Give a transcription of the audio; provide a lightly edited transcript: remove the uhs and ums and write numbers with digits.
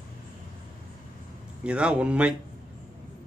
இதுதான் உண்மை.